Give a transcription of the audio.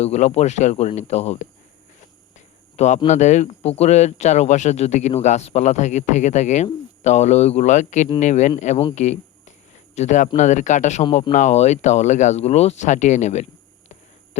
ওইগুলো পরিষ্কার করে নিতে হবে। তো আপনাদের পুকুরের চারপাশে যদি কোনো গাছপালা থেকে থাকে তাহলে ওইগুলো কেটে নেবেন, এবং কি যদি আপনাদের কাটা সম্ভব না হয় তাহলে গাছগুলো ছাঁটিয়ে নেবেন। তো।